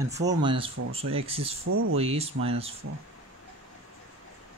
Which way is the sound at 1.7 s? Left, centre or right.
Right.